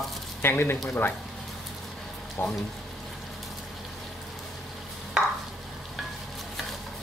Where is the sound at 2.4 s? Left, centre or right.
Left.